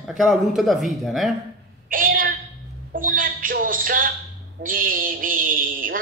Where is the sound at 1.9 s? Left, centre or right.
Right.